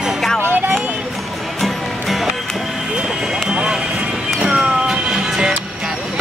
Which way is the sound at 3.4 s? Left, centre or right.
Centre.